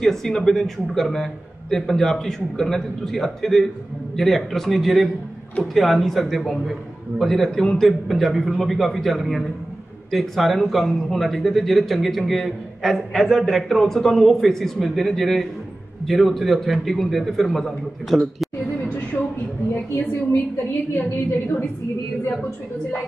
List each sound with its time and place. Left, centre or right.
0.0 s speech: centre
19.7 s a woman's voice: left